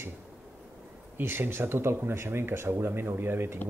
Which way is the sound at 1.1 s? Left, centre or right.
Right.